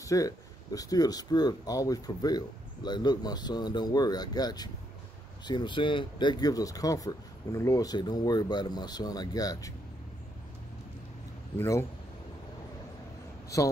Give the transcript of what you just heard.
Upset, but still the Spirit always prevailed. Like, look, my son, don't worry, I got you. See what I'm saying? That gives us comfort when the Lord said, don't worry about it, my son, I got you. You know? Psalm